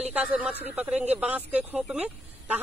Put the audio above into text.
तरीका से मछली पकड़ेंगे बांस के खोप में।